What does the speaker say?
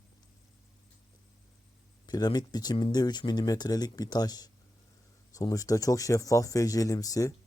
Piramit biçiminde 3 milimetrelik bir taş. Sonuçta çok şeffaf ve jelimsi.